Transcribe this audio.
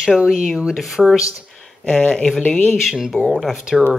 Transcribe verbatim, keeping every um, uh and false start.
Show you the first uh, evaluation board after.